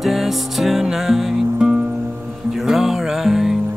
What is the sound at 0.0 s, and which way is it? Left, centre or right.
Music, centre.